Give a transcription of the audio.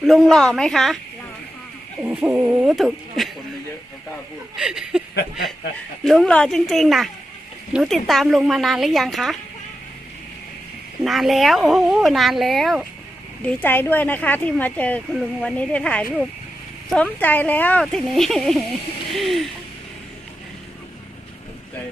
ลุงหล่อไหมคะ หล่อค่ะ โอ้โหถูก คนไม่เยอะเขากล้าพูด ลุงหล่อจริง ๆนะหนูติดตามลุงมานานหรือยังคะ นานแล้ว โอ้โหนานแล้ว ดีใจด้วยนะคะ ที่มาเจอคุณลุงวันนี้ได้ถ่ายรูป สมใจแล้วทีนี้ ใจ